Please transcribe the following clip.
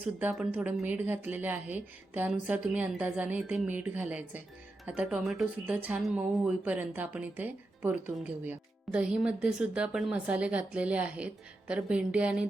सुद्धा आपण थोडं मीठ घातलेले आहे, त्यानुसार तुम्ही अंदाजाने इथे मीठ घालायचं आहे. आता टोमॅटोसुद्धा छान मऊ होईपर्यंत आपण इथे परतून घेऊया. दहीमध्ये सुद्धा आपण मसाले घातलेले आहेत, तर भेंडी आणि